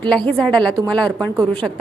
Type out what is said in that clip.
कुठल्याही झाडाला तुम्हाला अर्पण करू शकता.